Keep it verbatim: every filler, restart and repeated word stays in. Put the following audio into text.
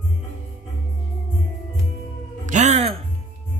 Ya.